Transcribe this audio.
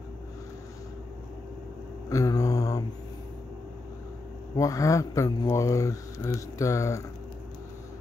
And what happened was is that.